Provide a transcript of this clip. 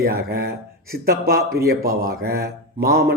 சித்தப்பா பெரியப்பாவாக, மாமன்.